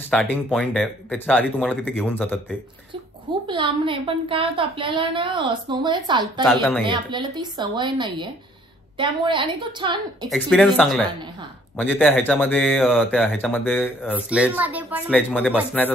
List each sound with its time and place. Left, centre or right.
0.1 s speech: centre
3.4 s a woman's voice: centre
6.4 s speech: centre
6.8 s a woman's voice: centre
10.3 s speech: centre